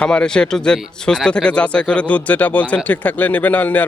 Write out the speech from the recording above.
খামার এসে একটু যে সুস্থ থেকে যাচাই করে দুধ যেটা বলছেন ঠিক থাকলে নেবেন, নাহলে নেওয়ার।